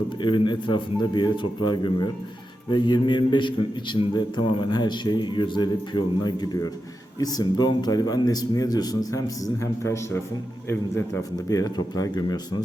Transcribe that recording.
Evin etrafında bir yere toprağa gömüyor. Ve 20-25 gün içinde tamamen her şey düzelip yoluna giriyor. İsim, doğum tarihi ve anne ismini yazıyorsunuz. Hem sizin hem karşı tarafın evinizin etrafında bir yere toprağa gömüyorsunuz.